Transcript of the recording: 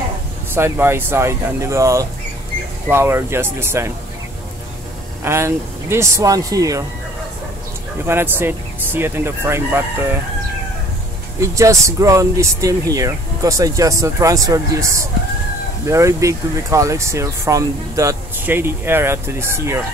side by side, and they will flower just the same. And this one here, you cannot see it in the frame, but it just grown this stem here because I just transferred this very big Pubicalyx here from that shady area to this here.